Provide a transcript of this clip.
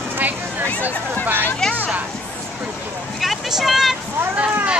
Tiger nurses provide the shots. We got the shots! All right.